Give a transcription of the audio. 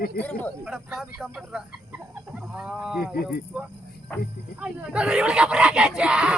திரும்ப. அட பாவி, கம்பட்டுறா. இவனுக்கு அப்புறம் கேச்சு.